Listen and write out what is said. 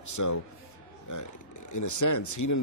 So, in a sense, he didn't.